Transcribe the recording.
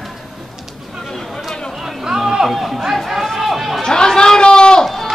Čas, Váno!